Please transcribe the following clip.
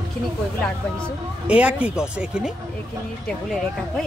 খিনি কৰিবলৈ আগবাঢ়িছোঁ। এয়া কি গছ এইখিনি? এইখিনি টেবুল এৰেকা কয়।